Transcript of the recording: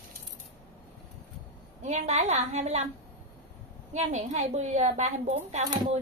Ngang đáy là 25, ngang miệng 23 24, cao 20.